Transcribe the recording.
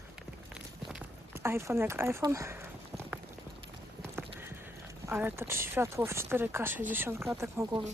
iPhone jak iPhone. Ale to światło w 4K 60 klatek mogłoby.